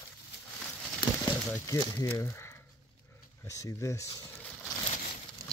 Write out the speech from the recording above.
As I get here, I see this.